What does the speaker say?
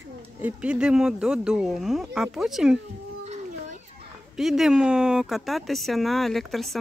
І підемо додому, а потім підемо кататися на електросамокаті.